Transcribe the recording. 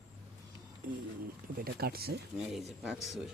পেঁপেটা কাটছে। এই যে পাকছই।